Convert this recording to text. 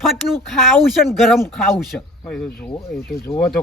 મફતનું ખાવું છે ને ગરમ ખાવું છે. એ તો જુઓ તો.